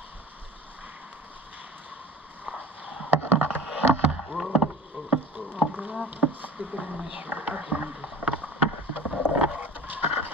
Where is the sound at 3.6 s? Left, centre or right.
Centre.